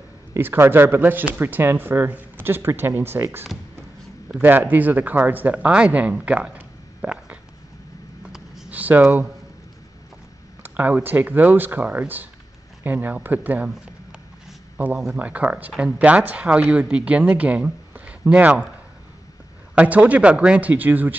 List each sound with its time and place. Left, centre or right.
0.3 s speech: right
4.3 s speech: right
8.2 s a sound: centre
8.6 s a sound: centre
10.6 s speech: right
15.1 s speech: centre
19.7 s speech: centre